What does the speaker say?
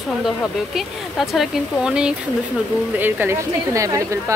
পছন্দ হবে। ওকে, তাছাড়া কিন্তু অনেক সুন্দর সুন্দর দুল এর কালেকশন এখানে অ্যাভেলেবেল।